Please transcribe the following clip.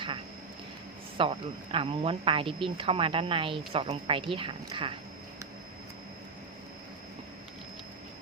ค่ะ สอดม้วนปลายริบบิ้นเข้ามาด้านในสอดลงไปที่ฐานค่ะ